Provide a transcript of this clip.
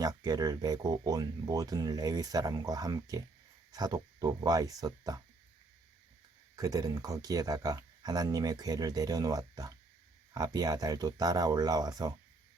언약궤를 메고 온 모든 레위 사람과 함께 사독도 와 있었다. 그들은 거기에다가 하나님의 궤를 내려놓았다. 아비아달도 따라 올라와서.